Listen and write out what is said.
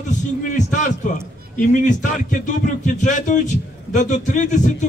Tadašnjeg ministarstva i ministarke Dubravke Đedović da do 30.